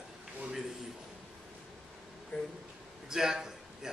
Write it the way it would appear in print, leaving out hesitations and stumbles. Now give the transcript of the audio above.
What would be the evil? Greed. Exactly. Yeah.